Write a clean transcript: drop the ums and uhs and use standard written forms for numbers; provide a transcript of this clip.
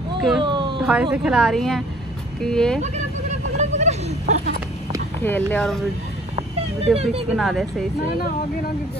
के टॉय से खिला रही हैं कि ये खेल ले और वीडियो पिक्स बना ले सही से।